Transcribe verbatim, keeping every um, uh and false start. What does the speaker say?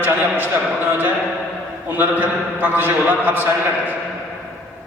Yapacağını yapmışlar. Buradan öte onları paklayacak olan hapishanelerdir.